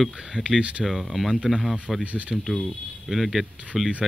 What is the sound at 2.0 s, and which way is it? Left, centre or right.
Speech, right.